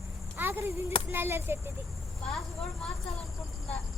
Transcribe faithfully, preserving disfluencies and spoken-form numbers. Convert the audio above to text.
ఆఖరి దించుతున్న అల్లరి చెట్టు ఇది. భాష కూడా మార్చాలనుకుంటున్నా.